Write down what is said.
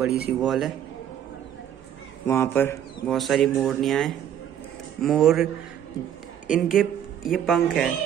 बड़ी सी वॉल है, वहाँ पर बहुत सारी मोरनियाँ हैं। मोर इनके ये पंख है।